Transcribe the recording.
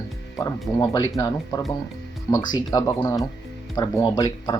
Parang bumabalik na ano, para bang magsigab ako ng ano, para bumabalik, parang.